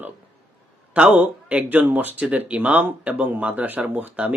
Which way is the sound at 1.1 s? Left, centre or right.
Right.